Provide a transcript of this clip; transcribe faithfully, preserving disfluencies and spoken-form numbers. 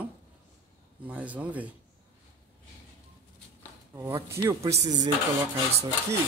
Mas vamos ver. Aqui eu precisei colocar isso aqui.